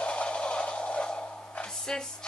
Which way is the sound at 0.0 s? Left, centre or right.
Left.